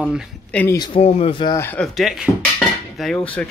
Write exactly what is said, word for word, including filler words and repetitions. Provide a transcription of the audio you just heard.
On any form of, uh, of deck. They also